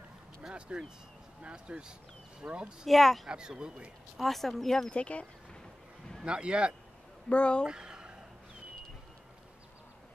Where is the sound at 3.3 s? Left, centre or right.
Right.